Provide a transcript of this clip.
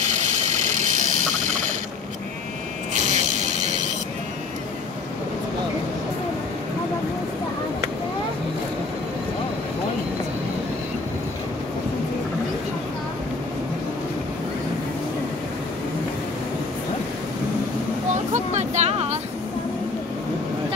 Aber wo ist der andere? Oh, guck mal da.